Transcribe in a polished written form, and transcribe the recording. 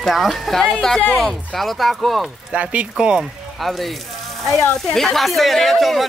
Tá. Calor tá como? Calor tá como? Tá pique como? Abre aí. Aí, ó, tem essa Vem com a sereia tomando.